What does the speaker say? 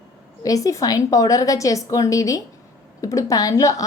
వేసి ఫైన్ పౌడర్గా చేసుకోండి ఇది. ఇప్పుడు ప్యాన్లో.